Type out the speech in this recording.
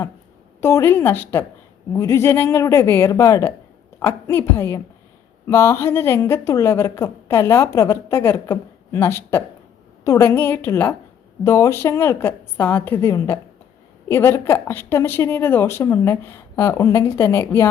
തൊഴിൽ നഷ്ടം, ഗുരുജനങ്ങളുടെ വേർപാട്, അഗ്നിഭയം, വാഹനരംഗത്തുള്ളവർക്കും കലാപ്രവർത്തകർക്കും നഷ്ടം തുടങ്ങിയിട്ടുള്ള ദോഷങ്ങൾക്ക് സാധ്യതയുണ്ട്. ഇവർക്ക് അഷ്ടമശനിയുടെ ദോഷമുണ്ട് ഉണ്ടെങ്കിൽ തന്നെ.